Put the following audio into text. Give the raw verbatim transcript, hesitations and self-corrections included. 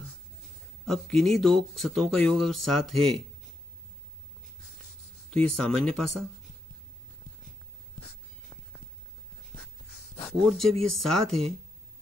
अब किन्हीं दो सतहों का योग अगर सात है तो ये सामान्य पासा, और जब ये सात है।